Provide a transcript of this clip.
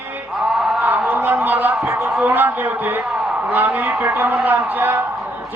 अमोलला मला फेटं दोन आणले होते, पण आम्ही फेटं म्हणलं आमच्या.